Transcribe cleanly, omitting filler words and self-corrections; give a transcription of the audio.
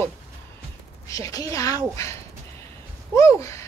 Check it out. Woo!